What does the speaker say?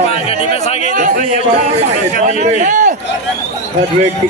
Defence आ गई इधर, सही है, थर्ड रेड।